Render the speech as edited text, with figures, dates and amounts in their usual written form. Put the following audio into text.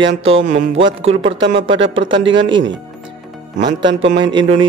Yanto membuat gol pertama pada pertandingan ini. Mantan pemain Indonesia.